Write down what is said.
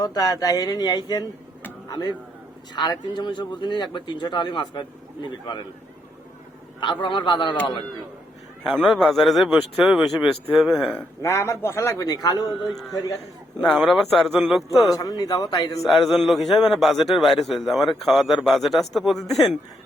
তাই এনে নিয়ে আইছেন, আমি 350 মাংস বলতে একবার 300 টাকা মাছ নিতে পারেন, তারপর আমার বাজারে যাওয়া লাগবে। হ্যাঁ, আপনার বাজারে যেয়ে বসতে হবে, বসে বেচতে হবে। হ্যাঁ। না, আমার বসা লাগবে না, খালি ওই ফেরিঘাটে। না, আমরা আবার চারজন লোক তো, সামনে নিয়ে যাবো তাই জন্য। চারজন লোক হিসাবে মানে বাজেটের বাইরে চলে যায়। আমার খাওয়া দাওয়ার বাজেট আসতো প্রতিদিন।